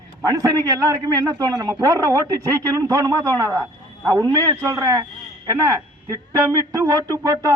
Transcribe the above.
மனுஷனுக்கு எல்லாருக்குமே என்ன தோணும்? நம்ம போடுற ஓட்டு ஜெயிக்கணும்னு தோணுமா தோணாதா? நான் உண்மையை சொல்றேன். என்ன திட்டமிட்டு ஓட்டு போட்டா.